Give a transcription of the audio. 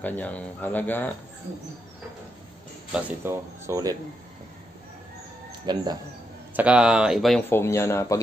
Kanyang halaga. Plus ito, solid. Ganda. Saka iba yung foam niya na pag